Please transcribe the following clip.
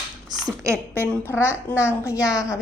11เป็นพระนางพญาค่ะ